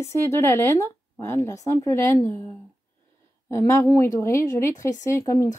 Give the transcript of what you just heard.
C'est de la laine, voilà, de la simple laine marron et dorée. Je l'ai tressée comme une